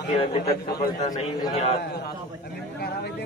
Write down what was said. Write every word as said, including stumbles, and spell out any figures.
अभी तक सफलता नहीं मिली।